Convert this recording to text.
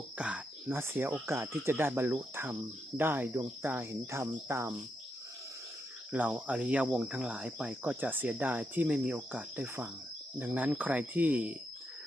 กาสนะเสียโอกาสที่จะได้บรรลุธรรม ได้ดวงตาเห็นธรรมตาม เราอริยวงศ์ทั้งหลายไปก็จะเสียดายที่ไม่มีโอกาสได้ฟัง ดังนั้นใครที่